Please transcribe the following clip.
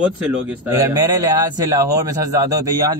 बहुत से लोग इस तरह। मेरे लिहाज से लाहौर में सबसे ज्यादा होते हैं। यहाँ।